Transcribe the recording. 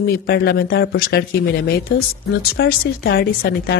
Parlamentar për shkarkimin e Metës, në çfarë sirtari sanitar.